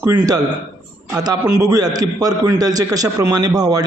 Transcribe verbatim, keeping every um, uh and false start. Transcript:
Quintal. आता आपण बघूयात की पर क्विंटलचे कशाप्रमाणे भाव वाढले.